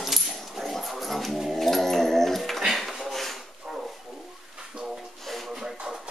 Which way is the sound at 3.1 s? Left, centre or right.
Centre.